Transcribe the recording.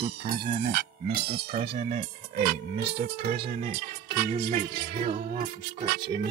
President, Mr. President, hey, Mr. President, can you make heroin from scratch? Hey,